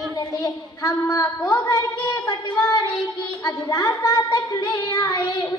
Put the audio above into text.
लिए। अम्मा को घर के बंटवारे की अभिलाषा तक ले आए।